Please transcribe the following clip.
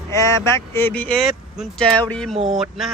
Airbag ABS กุญแจรีโมทนะ